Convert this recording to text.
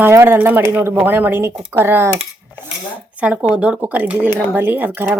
ದಂದ ಮಾಡೀನಿ ನೋಡ್ರಿ, ಬೊಗಣೆ ಮಾಡೀನಿ. ಕುಕ್ಕರ ಸಣ್ಣ ದೊಡ್ಡ ಕುಕ್ಕರ್ ಇದ್ದಿದ್ದಿಲ್ಲ ನಂಬಲ್ಲಿ, ಅದು ಖರಾಬ್.